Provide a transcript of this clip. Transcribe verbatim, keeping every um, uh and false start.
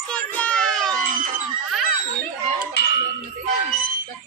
అలా ఉంటారంట. లేదు కదా కడుపులో ఉన్నది.